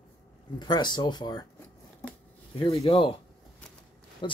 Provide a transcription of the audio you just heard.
Impressed so far. So here we go. Let's